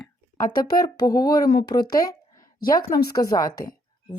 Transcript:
А тепер поговоримо про те, як нам сказати.